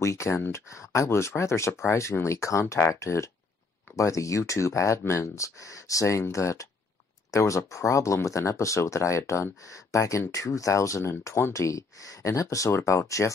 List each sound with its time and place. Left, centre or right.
0.0 s speech: left
2.6 s speech: left